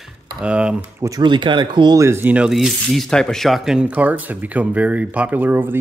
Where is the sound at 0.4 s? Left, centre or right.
Centre.